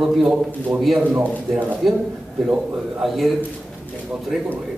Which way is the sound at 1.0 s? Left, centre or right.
Right.